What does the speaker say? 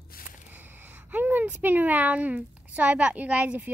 I'm going to spin around. Sorry about you guys if you.